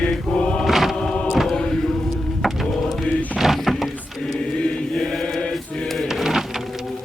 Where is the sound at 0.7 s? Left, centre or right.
Centre.